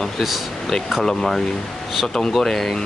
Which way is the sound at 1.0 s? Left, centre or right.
Centre.